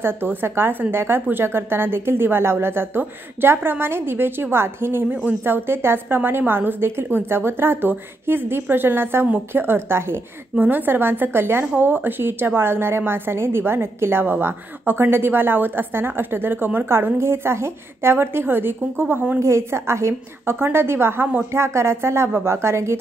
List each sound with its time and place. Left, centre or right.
0.0 s speech: right
19.4 s speech: right